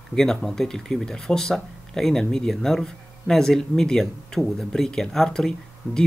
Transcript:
جينا في منطقة ال cubital fossa لقينا ال median nerve نازل medial to the brachial artery.